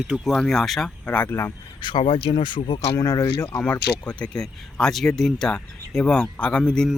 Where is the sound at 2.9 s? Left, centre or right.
Left.